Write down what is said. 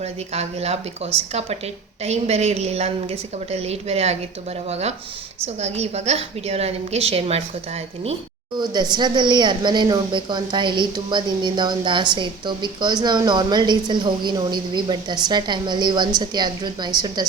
ಆಗಿಲ್ಲ, because ಸಿಕ್ಕಾಪಟ್ಟೆ time ಬೇರೆ ಇರಲಿಲ್ಲ ನನಗೆ, ಸಿಕ್ಕಾಪಟ್ಟೆ ಲೇಟ್ ಬೇರೆ ಆಗಿತ್ತು ಬರೋವಾಗ. ಸೊ ಹಾಗಾಗಿ ಇವಾಗ ವಿಡಿಯೋನ ನಿಮಗೆ ಶೇರ್ ಮಾಡ್ಕೋತಾ ಇದ್ದೀನಿ. ದಸರಾದಲ್ಲಿ ಅರಮನೆ ನೋಡಬೇಕು ಅಂತ ಹೇಳಿ ತುಂಬ ದಿನದಿಂದ ಒಂದು ಆಸೆ ಇತ್ತು. Because ನಾವು ನಾರ್ಮಲ್ ಡೇಸಲ್ಲಿ ಹೋಗಿ ನೋಡಿದ್ವಿ, ಬಟ್ ದಸರಾ ಟೈಮಲ್ಲಿ ಒಂದು ಸತಿ ಆದರೂ ಮೈಸೂರು ದಸರಾ.